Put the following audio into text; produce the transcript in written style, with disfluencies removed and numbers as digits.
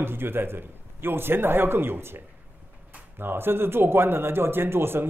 题就在这里，有钱的还要更有钱啊，甚至做官的呢就要兼做生。